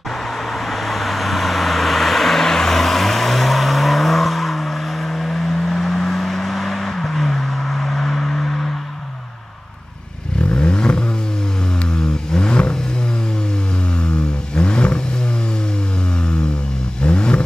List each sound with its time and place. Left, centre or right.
0.5 s vehicle: centre
10.4 s vehicle: left
13.9 s vehicle: left
17.0 s vehicle: left